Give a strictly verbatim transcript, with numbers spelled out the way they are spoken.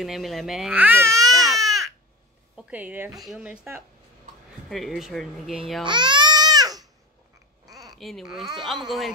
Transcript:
Looking at me like, man, you better stop. Okay, there. You want me to stop? Her ears hurting again, y'all. Anyway, so I'm gonna go ahead and